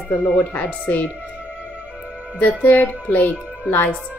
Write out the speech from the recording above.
The Lord had said. The third plague, lice.